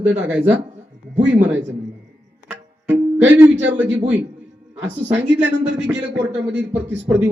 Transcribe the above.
टाकायचा, बुई म्हणायचं म्हणलं. काही बी विचारलं की बुई असं सांगितल्यानंतर ती गेले कोर्टामध्ये प्रतिस्पर्धी.